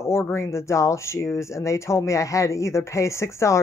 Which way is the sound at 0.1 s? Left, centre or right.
Left.